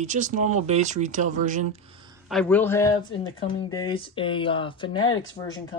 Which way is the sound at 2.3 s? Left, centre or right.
Centre.